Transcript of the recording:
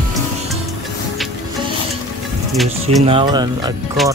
You see now, and I got.